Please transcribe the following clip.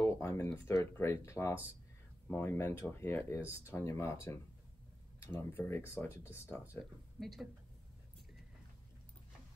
I'm in the third grade class. My mentor here is Tanya Martin, and I'm very excited to start it. Me too.